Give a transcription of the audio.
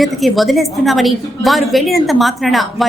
వదిలేస్తున్నామని, వారు వెళ్లినంత మాత్రాన వారి